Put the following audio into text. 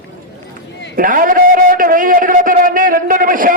నాలుగవ రౌండ్ 1000 అడుగుల దూరాన్ని 2 నిమిషాలు.